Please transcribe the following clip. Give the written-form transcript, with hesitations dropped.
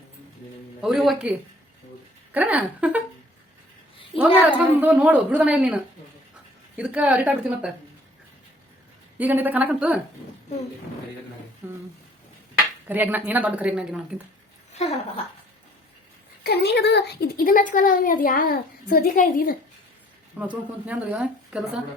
ಅವ್ರಿಗೆ ಹೋಕಿ ಕರೆನಾ? ಒಮ್ಮೆ ಹಚ್ಕೊಂಡು ನೋಡು, ಬಿಡುದನ ಇಲ್ಲ ನೀನು. ಇದಕ್ಕ ಅಡಿಟ್ ಆಗ್ಬಿಡ್ತಿ ಮತ್ತೆ. ಈಗ ನೀತ ಕನಕಂತು. ಕರಿಯಾಗ್ನ ನೀನ ದೊಡ್ಡ ಕರಿಯಾಗ್ನಾಗಿ ನೋಡಕ್ಕಿಂತ. ಕಣ್ಣಿಗದು ಇದನ್ನ ಹಚ್ಕೊಲ್ಲ ಅದು ಯಾ ಸೌತೆಕಾಯಿ ಇದು. ಹಚ್ಕೊಂಡ್ ಕುಂತ್ನಿ ಅಂದ್ರೆ ಕೆಲಸ.